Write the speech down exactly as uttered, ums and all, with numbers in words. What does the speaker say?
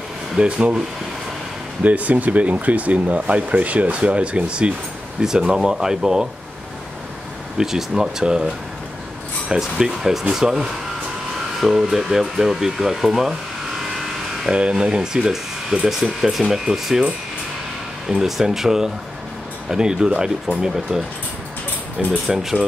There's no, there seems to be an increase in uh, eye pressure as well. As you can see, this is a normal eyeball, which is not uh, as big as this one. So that there, there will be glaucoma, and you can see the, the descemetocele in the central. I think you do the eyelid for me better. In the central.